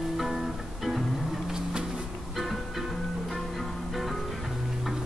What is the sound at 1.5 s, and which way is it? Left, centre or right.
Vehicle, centre.